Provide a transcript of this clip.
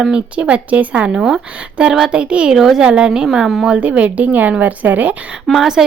ఇచ్చి వచ్చేసాను. తర్వాత అయితే ఈరోజు అలానే మా అమ్మ వాళ్ళది వెడ్డింగ్ యానివర్సరీ. మా సైడ్.